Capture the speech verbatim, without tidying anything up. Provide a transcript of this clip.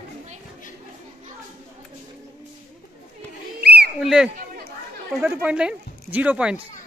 उनले कति point line? Zero point.